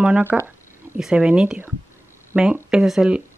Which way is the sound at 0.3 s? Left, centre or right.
Centre.